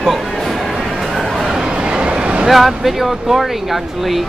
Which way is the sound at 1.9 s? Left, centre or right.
Right.